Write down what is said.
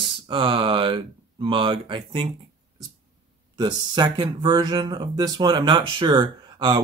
Mug, I think, is the second version of this one. I'm not sure.